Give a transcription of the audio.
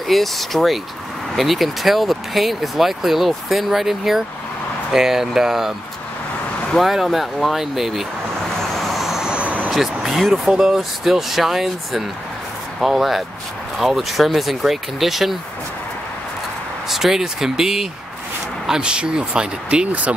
Is straight, and you can tell the paint is likely a little thin right in here, and right on that line maybe. Just beautiful though, still shines and all that. All the trim is in great condition. Straight as can be. I'm sure you'll find a ding somewhere.